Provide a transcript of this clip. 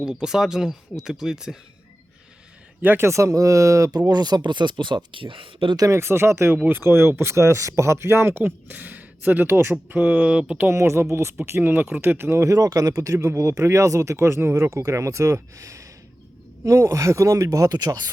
Було посаджено у теплиці. Як я сам проводжу сам процес посадки? Перед тим, як сажати, обов'язково я опускаю шпагат в ямку. Це для того, щоб потім можна було спокійно накрутити на огірок, а не потрібно було прив'язувати кожен огірок окремо. Це, ну, економить багато часу.